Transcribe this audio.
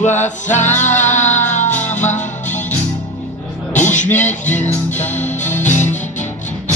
Była sama uśmiechnięta.